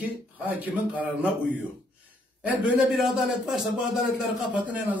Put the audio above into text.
Hakimin kararına uyuyor. Eğer böyle bir adalet varsa bu adaletleri kapatın en az.